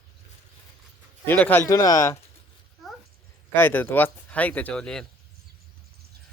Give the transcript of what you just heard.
इकडं खाली ठेवू ना. काय तर वाच आहे का त्याच्यावर लिहिल?